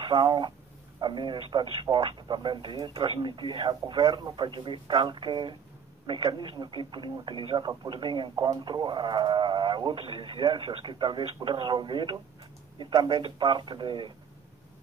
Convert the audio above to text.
A mim está disposto também de transmitir ao governo para ver qualquer mecanismo que podemos utilizar para poder vir em encontro a outras exigências que talvez poder resolver e também de parte de.